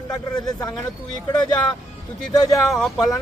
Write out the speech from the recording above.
Doctor सांगा ना, तू इकडं जा, तू तिथं जा, हा फलाना.